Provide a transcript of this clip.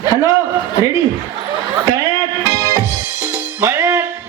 Hello, ready? तळ्यात मळ्यात.